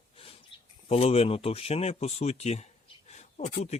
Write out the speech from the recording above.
Половину товщини, по суті. Тут.